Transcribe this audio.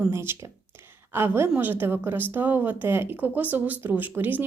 Полунички. А ви можете використовувати і кокосову стружку, різні.